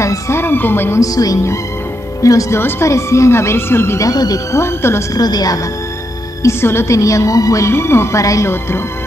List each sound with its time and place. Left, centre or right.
0.0 s speech: left
0.9 s a woman's voice: left
4.1 s a woman's voice: left
4.6 s a woman's voice: left
5.1 s a woman's voice: left
6.4 s a woman's voice: left